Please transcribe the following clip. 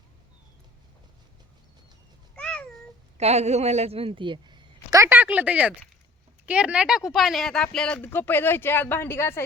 का ग मलाच म्हणतीये. का टाकलं त्याच्यात? केर नाही टाकू पाण्यात, आपल्याला कपडे धुवायचे, भांडी घासायची.